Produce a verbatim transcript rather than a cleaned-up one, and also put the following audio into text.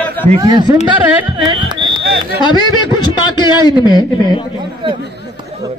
देखिए सुंदर है, अभी भी कुछ बाकी है इनमें।